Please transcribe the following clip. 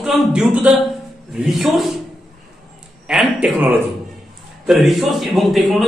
Due to the resource and technology. তাহলে resource এবং technology.